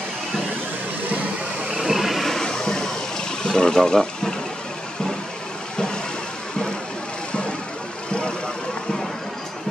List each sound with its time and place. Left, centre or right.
1.7 s train: centre
2.2 s a sound: centre
3.4 s speech: centre
8.1 s vehicle: left